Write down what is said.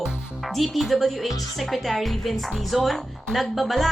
DPWH Secretary Vince Dizon nagbabala.